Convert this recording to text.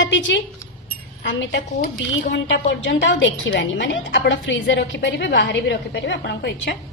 ରାତିଛି ଆମେ ତାକୁ 2 ଘଣ୍ଟା ପର୍ଯ୍ୟନ୍ତ ଆଉ ଦେଖିବାନି, ମାନେ ଆପଣ ଫ୍ରିଜରେ ରଖିପାରିବେ, ବାହାରେ ବି ରଖିପାରିବେ, ଆପଣଙ୍କ ଇଚ୍ଛା।